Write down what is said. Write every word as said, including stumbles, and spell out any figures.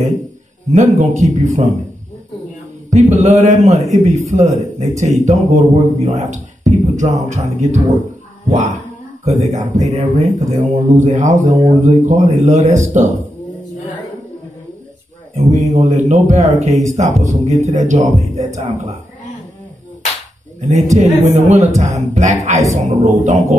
Nothing gonna keep you from it. People love that money. It be flooded. They tell you don't go to work if you don't have to. People drown trying to get to work. Why? Because they gotta pay their rent, because they don't wanna lose their house, they don't wanna lose their car. They love that stuff. And we ain't gonna let no barricade stop us from getting to that job at that time clock. And they tell you in the wintertime, black ice on the road, don't go.